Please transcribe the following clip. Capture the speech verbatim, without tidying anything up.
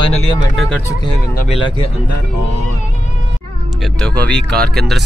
Finally हम enter कर चुके हैं गंगा बेला के अंदर और ये देखो अभी कार के अंदर।